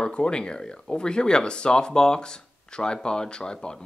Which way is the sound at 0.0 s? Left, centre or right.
Centre.